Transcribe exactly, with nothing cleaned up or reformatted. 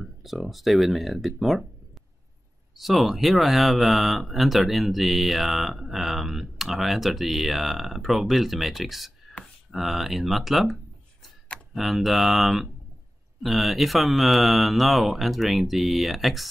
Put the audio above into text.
So stay with me a bit more. So here I have uh, entered in the uh, um, I entered the uh, probability matrix uh, in MATLAB, and um, uh, if I'm uh, now entering the x.